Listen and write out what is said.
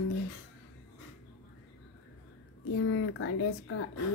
ये मैंने निकाल लिया इसका।